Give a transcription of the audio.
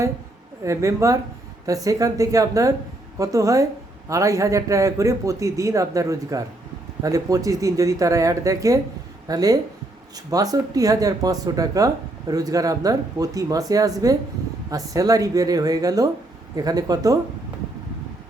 Member, তা সেখান থেকে আপনার কত হয়? 2500 টাকা করে প্রতিদিন আপনার রোজগার। তাহলে 25 দিন যদি তারা অ্যাড দেখে, তাহলে 62,500 টাকা রোজগার আপনার প্রতি মাসে আসবে। আর স্যালারি বেড়ে হয়ে গেল এখানে কত?